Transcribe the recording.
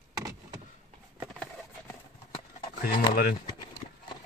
Klimaların.